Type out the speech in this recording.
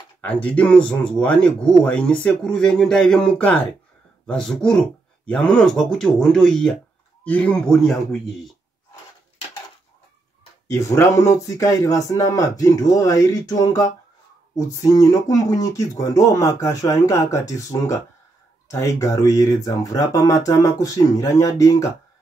Handidi muzonzwa neguhwa ini sekuru venyu ndaive mukare. Vazukuru, yamunonzwa kuti hondo iya iri mboni yangu iyi. Ivhu ramunotsika iri vasina mabvi ndivo vairitonga. Utsinye nokumbunyikidzwa ndoo makasho ainge akatisunga. Taigaroyeredza mvura pamatama kusvimhira nyadenga.